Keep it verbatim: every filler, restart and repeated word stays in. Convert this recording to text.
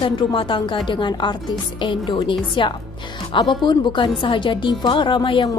Rumah tangga dengan artis Indonesia. Apapun, bukan sahaja Diva, ramai yang